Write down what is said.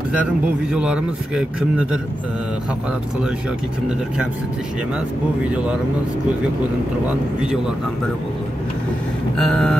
Bizlarning bu videolarimiz kimnidir haqorat qilish yoki kimnidir kamsitish emas. Bu videolarimiz ko'zga ko'rinib turgan videolardan biri bo'ldi.